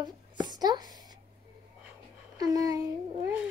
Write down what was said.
Stuff. And I really